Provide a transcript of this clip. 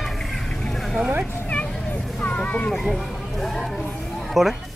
How much? Pole.